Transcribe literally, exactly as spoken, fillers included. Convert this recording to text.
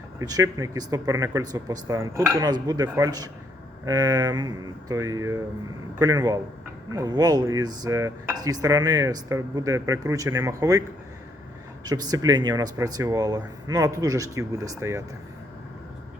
Підшипник і стопорне кольцо поставимо. Тут у нас буде фальш е, м, той, е, колінвал. Ну, вал із е, з тієї сторони ста- буде прикручений маховик, щоб сцеплення у нас працювало. Ну, а тут уже шків буде стояти.